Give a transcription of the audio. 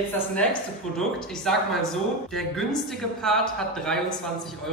Jetzt das nächste Produkt. Ich sag mal so, der günstige Part hat 23 €